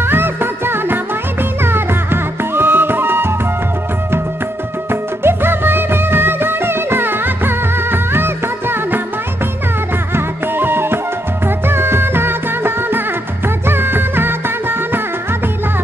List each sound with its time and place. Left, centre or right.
0.0 s music: right
5.2 s music: right
10.1 s music: right